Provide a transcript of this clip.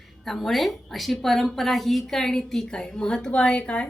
त्यामुळे अशी परंपरा ही काय आणि ती काय, महत्त्व आहे काय?